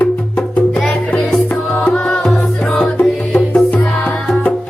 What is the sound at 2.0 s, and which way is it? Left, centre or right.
Music, centre.